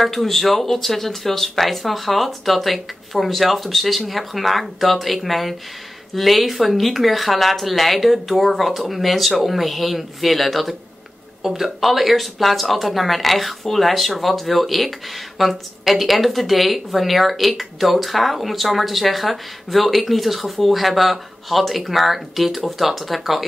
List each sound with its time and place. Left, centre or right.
0.0 s speech: centre